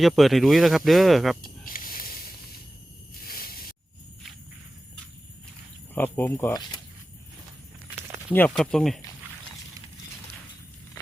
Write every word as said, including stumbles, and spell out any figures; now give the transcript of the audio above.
จะเปิดให้ดูนะครับ เด้อครับ ครับผมก็ เงียบครับตรงนี้